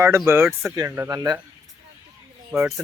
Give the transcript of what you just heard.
ഒരുപാട് ബേർഡ്സ് ഒക്കെ ഉണ്ട്, നല്ല ബേർഡ്സ്.